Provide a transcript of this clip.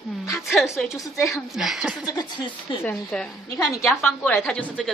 他侧睡就是这样子，就是这个姿势。真的。你看，你给他翻过来，他就是这个。